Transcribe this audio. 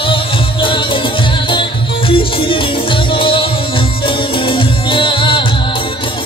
چی شیرین زبانم.